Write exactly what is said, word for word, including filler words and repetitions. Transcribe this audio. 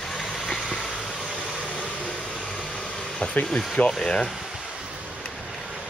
I think we've got here.